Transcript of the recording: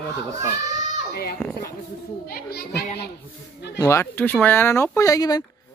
Mojokerto. Aku selak ke susu. Semayanan bojoku. Waduh, semayanan opo ya iki, Ben?